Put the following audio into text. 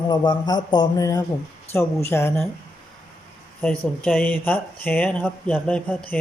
ระวังพระปลอมด้วยนะครับผมเช่าบูชานะ ใครสนใจพระแท้นะครับ อยากได้พระแท้